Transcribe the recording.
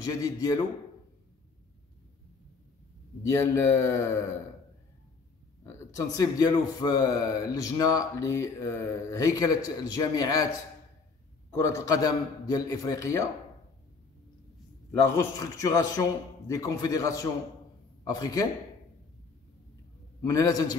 الجديد ديالو، ديال التنصيب ديالو في اللجنة لهيكله الجامعات كره القدم ديال الافريقية، la restructuration des confédérations africaines. من هنا.